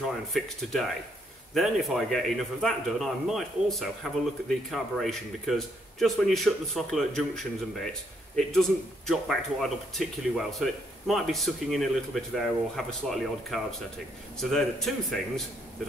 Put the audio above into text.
Try and fix today. Then if I get enough of that done, I might also have a look at the carburation, because just when you shut the throttle at junctions and bits, it doesn't drop back to idle particularly well, so it might be sucking in a little bit of air or have a slightly odd carb setting. So they're the two things that